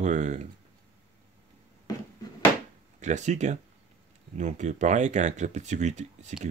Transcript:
Classique, hein. Donc pareil, avec un clapet de sécurité.